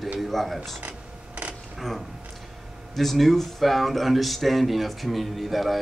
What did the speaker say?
Daily lives. This newfound understanding of community that I